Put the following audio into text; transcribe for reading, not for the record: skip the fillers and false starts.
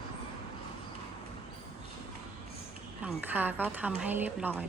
หลังคาก็ทำให้เรียบร้อย